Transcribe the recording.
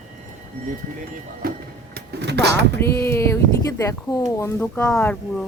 বাপ রে, ওইদিকে দেখো অন্ধকার পুরো।